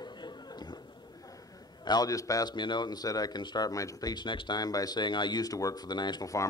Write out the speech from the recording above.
Al just passed me a note and said I can start my speech next time by saying I used to work for the National Farm.